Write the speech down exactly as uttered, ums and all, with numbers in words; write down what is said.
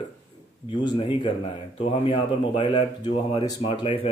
Use नहीं करना है। तो हम यहाँ पर मोबाइल ऐप जो हमारी स्मार्ट लाइफ।